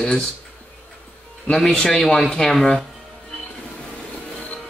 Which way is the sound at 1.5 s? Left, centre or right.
Centre.